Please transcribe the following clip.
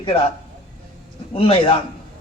இருக்கிறார். உண்மைதான்.